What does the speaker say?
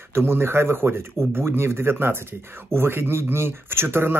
Тому нехай виходять у будні в 19-й, у вихідні дні в 14.